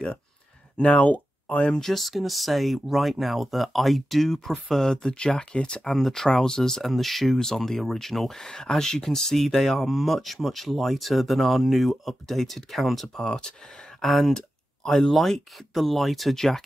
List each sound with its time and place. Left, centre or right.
1.0 s speech: left
1.7 s speech: centre
5.4 s speech: left
5.9 s speech: centre
6.2 s speech: centre